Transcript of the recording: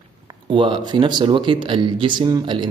وفي نفس الوقت الجسم.